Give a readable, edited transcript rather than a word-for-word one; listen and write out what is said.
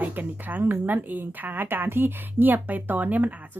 กันอีกครั้งหนึ่งนั่นเองค่ะ การที่เงียบไปตอนเนี้ยมันอาจจะ